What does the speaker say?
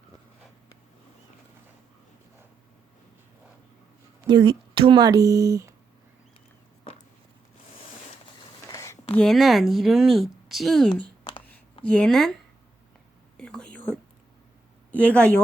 여기 두 마리. 얘는 이름이 찐이. 얘는 얘가.